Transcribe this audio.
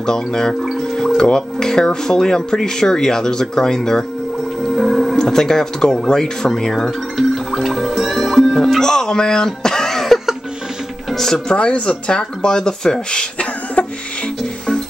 Down there. Go up carefully. I'm pretty sure, yeah, there's a grinder. I think I have to go right from here. Oh, man! Surprise attack by the fish.